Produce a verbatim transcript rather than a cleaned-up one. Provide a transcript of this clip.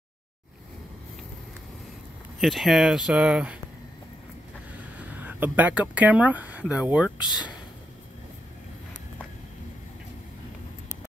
It has uh, a backup camera that works.